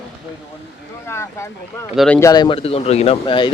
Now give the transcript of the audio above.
அதோட இஞ்சாலயம் எடுத்துக்கொண்டிருக்கணும். இது.